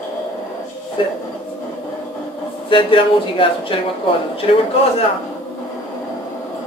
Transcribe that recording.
Senti la musica, succede qualcosa, succede qualcosa.